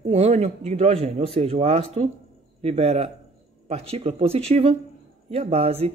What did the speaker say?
O ânion de hidrogênio, ou seja, o ácido libera partícula positiva e a base